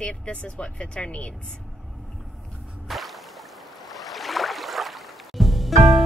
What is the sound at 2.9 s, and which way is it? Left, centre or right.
Music, centre.